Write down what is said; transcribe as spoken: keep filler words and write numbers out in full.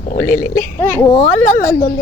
ওলে লে লে। ও লা লা লা।